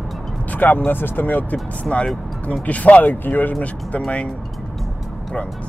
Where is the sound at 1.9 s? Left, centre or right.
Left.